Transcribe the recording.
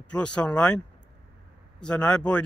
Plus Online za najbolji.